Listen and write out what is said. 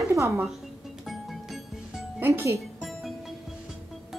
ማማ እንኪ።